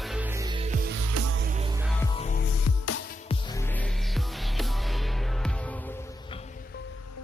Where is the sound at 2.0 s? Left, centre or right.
Left.